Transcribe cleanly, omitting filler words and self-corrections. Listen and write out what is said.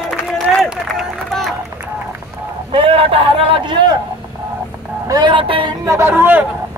මේ රට හැරලා ගිය, මේ රටේ ඉන්න බැරුව.